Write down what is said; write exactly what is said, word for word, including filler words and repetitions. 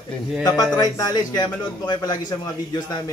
Yes. Tapat Right Knowledge. Kaya manood po kayo palagi sa mga videos namin.